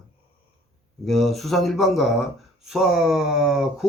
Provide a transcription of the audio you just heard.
수산 일반과 수확 후.